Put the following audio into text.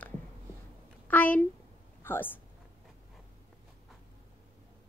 Ein Haus.